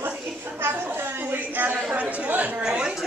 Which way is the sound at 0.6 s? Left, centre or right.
Right.